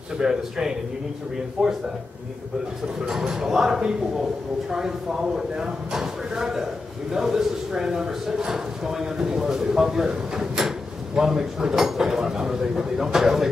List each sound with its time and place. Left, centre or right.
0.2 s speech: centre
3.1 s speech: centre